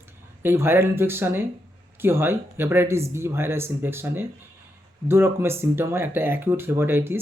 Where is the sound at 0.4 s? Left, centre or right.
Centre.